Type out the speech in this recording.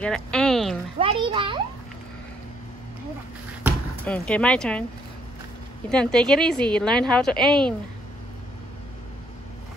Gotta aim. Ready then? Okay, my turn. Ethan, take it easy. You learn how to aim.